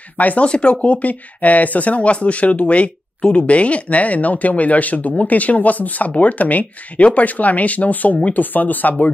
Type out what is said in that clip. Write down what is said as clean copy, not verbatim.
Mas não se preocupe, se você não gosta do cheiro do Ouai, tudo bem, né? Não tem o melhor cheiro do mundo. Tem gente que não gosta do sabor também. Eu, particularmente, não sou muito fã do sabor.